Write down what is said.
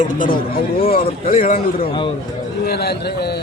ಅವರು ಅದ್ರ ತಳಿ ಹೇಳಂಗಿಲ್ರಿ ಅವ್ರು. ನೀವೇನಲ್ರಿ?